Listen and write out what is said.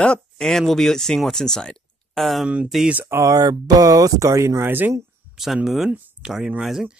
Up, and we'll be seeing what's inside. These are both Guardian Rising, Sun Moon, Guardian Rising.